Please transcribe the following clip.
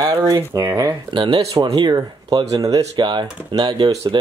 Battery. And then this one here plugs into this guy, and that goes to